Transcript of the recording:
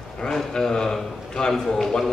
All right, time for one.